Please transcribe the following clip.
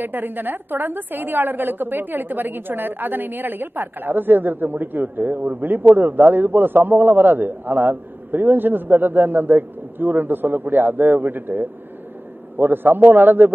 கேட்டறிந்தனர். தொடர்ந்து செய்தியாளர்களுக்கு பேட்டியளித்து வருகின்றனர். அதனை நேரலையில் பார்க்கலாம். அரசு எந்திரத்தை முடுக்கிவிட்டு ஒரு விழிப்போடு இருந்தால் இது போல சம்பவங்கள்லாம் வராது. ஆனால் prevention is better than அந்த கியூர் என்று சொல்லக்கூடிய அதை விட்டுட்டு ஒரு சம்பவம் நடந்த.